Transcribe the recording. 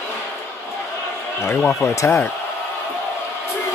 Oh, he went for attack.